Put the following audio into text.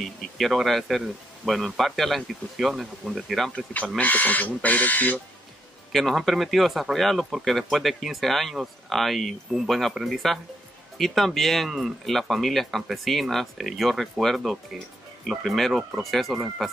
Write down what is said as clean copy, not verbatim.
Y quiero agradecer, bueno, en parte a las instituciones, a Fundesiram principalmente con su junta directiva, que nos han permitido desarrollarlo, porque después de 15 años hay un buen aprendizaje. Y también las familias campesinas, yo recuerdo que los primeros procesos los